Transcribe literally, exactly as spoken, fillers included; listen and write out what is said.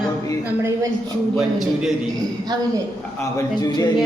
ഈ നമ്മുടെ ഈ വലിച്ചൂരി. വലിച്ചൂരി അരി. അവില്. ആ, വലിച്ചൂരി അരി.